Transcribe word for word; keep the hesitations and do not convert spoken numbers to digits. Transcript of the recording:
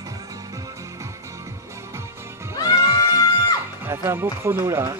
Elle a fait un beau chrono là. Hein.